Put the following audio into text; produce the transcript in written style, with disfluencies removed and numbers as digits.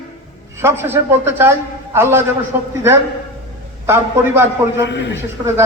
সবশেষে বলতে চাই, আল্লাহ যেন শক্তি দেন তার পরিবার পরিজনকে, বিশেষ করে।